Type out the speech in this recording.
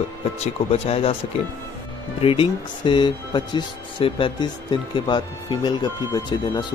बच्चे को बचाया जा सके। ब्रीडिंग से 25 से 35 दिन के बाद फीमेल गप्पी बच्चे देना शुरू।